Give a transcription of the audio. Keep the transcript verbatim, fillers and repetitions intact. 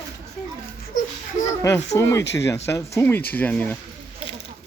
Ha, fu mu içeceksin? Sen fu mu içeceksin yine?